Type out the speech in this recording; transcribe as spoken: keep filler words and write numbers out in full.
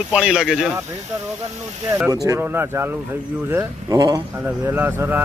પાણી લાગે છે. આ ફિલ્ટર વગરનું જ છે. છે. કોરોના ચાલુ થઈ ગયું છે હા અને વેલાસરા.